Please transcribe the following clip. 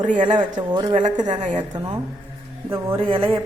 ஒரு இலை வச்ச ஒரு விளக்கு தாங்க ஏற்றணும். இந்த ஒரு இலையை.